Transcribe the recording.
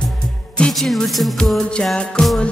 Teaching roots and culture, culture.